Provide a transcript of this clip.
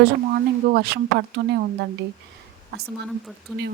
రోజు మార్నింగ్ వర్షం పడుతూనే ఉందండి, అస్తమానం పడుతూనే.